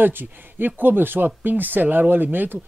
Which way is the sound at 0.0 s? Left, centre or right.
Right.